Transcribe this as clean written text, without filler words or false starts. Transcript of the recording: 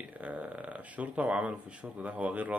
الشرطة وعمله في الشرطة ده هو غير راضي.